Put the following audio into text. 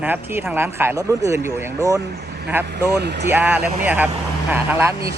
นะครับที่ทางร้านขายรถรุ่นอื่นอยู่อย่างโดนนะครับโดน GR อะไรพวกนี้ครับทางร้านมี